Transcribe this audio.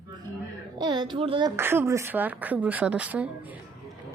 Evet, burada da Kıbrıs var. Kıbrıs adası.